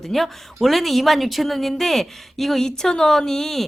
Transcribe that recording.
원래는 26,000원인데 이거 2,000원이.